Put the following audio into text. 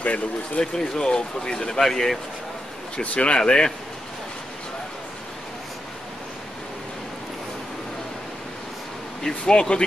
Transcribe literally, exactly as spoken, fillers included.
Bello questo, l'hai preso così delle varie, eccezionale, eh? Il fuoco di